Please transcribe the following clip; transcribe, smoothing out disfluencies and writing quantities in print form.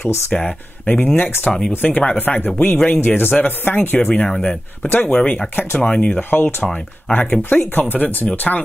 Scare. Maybe next time you will think about the fact that we reindeer deserve a thank you every now and then. But don't worry, I kept an eye on you the whole time. I had complete confidence in your talent.